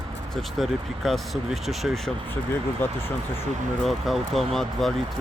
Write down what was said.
C4 Picasso, 260 przebiegu, 2007 rok, automat, 2 litry.